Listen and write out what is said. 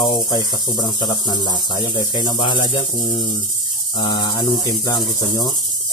Kay sa sobrang sarap ng lasa. Ayan guys, kayo na bahala dyan kung anong timpla ang gusto nyo.